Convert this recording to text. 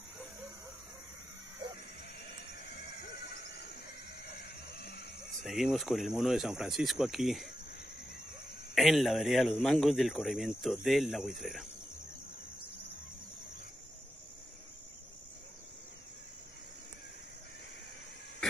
Seguimos con el mono de San Francisco aquí en la vereda Los Mangos del corregimiento de La Buitrera.